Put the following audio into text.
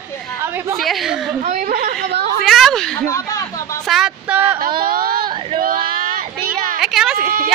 Siap. Ke bawah. Siap. Satu, dua, tiga. Eh, kira sih.